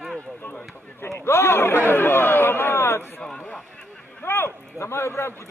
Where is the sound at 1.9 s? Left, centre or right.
Left.